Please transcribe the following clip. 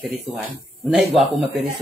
Perisuhan. Unay gwapo maperiso.